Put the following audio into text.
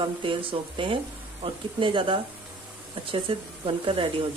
कम तेल सोखते हैं और कितने ज़्यादा अच्छे से बनकर रेडी हो।